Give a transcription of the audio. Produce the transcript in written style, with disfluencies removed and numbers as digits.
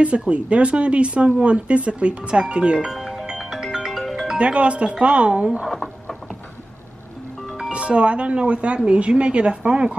Physically, there's going to be someone physically protecting you. There goes the phone. So I don't know what that means. You may get a phone call.